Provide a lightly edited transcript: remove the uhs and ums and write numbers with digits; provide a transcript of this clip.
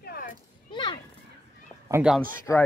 No. I'm going straight.